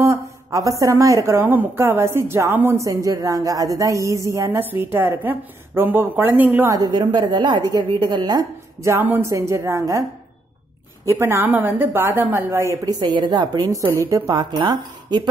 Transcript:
அவசரமா இருக்கிறவங்க முக்காவாசி ஜாமுன் செஞ்சிடுறாங்க. அதுதான் ஈஸியான ஸ்வீட்டா இருக்கு. ரொம்ப குழந்தைங்களும் அது விரும்புறதால அதிக வீடுகள்ல ஜாமுன் செஞ்சிடுறாங்க. இப்ப நாம வந்து பாதாம் அல்வா எப்படி செய்யறது அப்படின்னு சொல்லிட்டு பார்க்கலாம். இப்ப